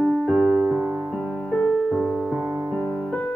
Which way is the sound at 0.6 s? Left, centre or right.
Centre.